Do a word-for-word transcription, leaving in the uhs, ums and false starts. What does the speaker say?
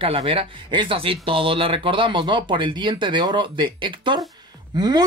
Calavera. Esta sí, todos la recordamos, ¿no? Por el diente de oro de Héctor. Muy